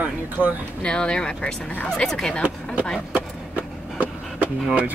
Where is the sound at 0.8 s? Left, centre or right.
Centre.